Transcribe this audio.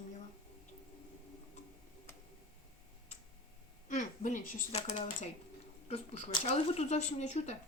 Блін, ще сюди кидала цей розпушувач. Але його тут зовсім не чути.